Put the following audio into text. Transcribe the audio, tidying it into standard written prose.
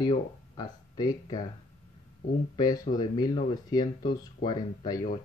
Azteca, un peso de 1948.